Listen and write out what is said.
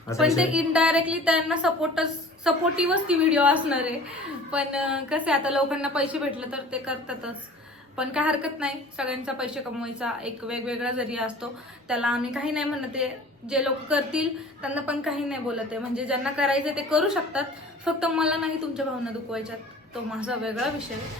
पण ते इनडायरेक्टली त्यांना सपोर्टिव्हच ती व्हिडिओ असणार आहे. पण कसं आहे, आता लोकांना पैसे भेटले तर ते करतातच, पण काय हरकत नाही. सगळ्यांचा पैसे कमवायचा एक वेगवेगळा जरिया असतो, त्याला आम्ही काही नाही म्हणत आहे. जे लोक करतील त्यांना पण काही नाही बोलत आहे. म्हणजे ज्यांना करायचं ते करू शकतात, फक्त मला नाही तुमच्या भावना दुखवायच्यात, तो माझा वेगळा विषय.